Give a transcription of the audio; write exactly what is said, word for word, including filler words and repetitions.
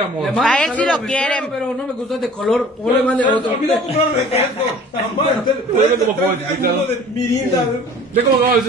A él sí lo quieren. Pero no me gustó este color. O le mande otro. Olvidó comprar refresco. Como Hay uno de Mirinda. De cómo no.